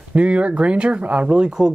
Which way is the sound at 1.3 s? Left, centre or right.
Right.